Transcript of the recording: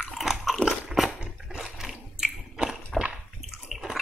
(no speech)